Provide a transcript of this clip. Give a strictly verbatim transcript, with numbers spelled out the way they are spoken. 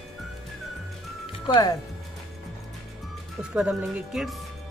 Square. उसके बाद हम लेंगे किड्स।